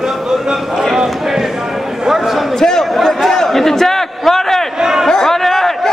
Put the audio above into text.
Tilt, tilt. Get the tech. Run it. Run it.